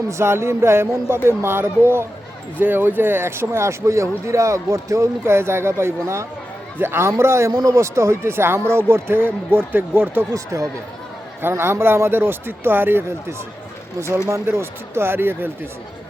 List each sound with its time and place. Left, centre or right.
0.1 s speech: right
7.5 s speech: right
10.3 s speech: right
11.4 s speech: right
14.4 s speech: right